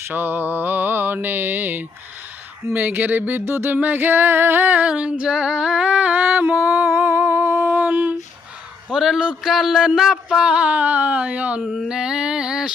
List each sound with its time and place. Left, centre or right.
0.1 s mantra: right
2.7 s female singing: right
3.4 s mantra: right
3.8 s female singing: right
4.9 s a sound: right
5.4 s humming: centre
6.1 s a sound: right
7.1 s humming: right
7.6 s a sound: right
8.9 s a man's voice: centre
9.4 s a sound: centre; by 11.6 s right
11.9 s female singing: centre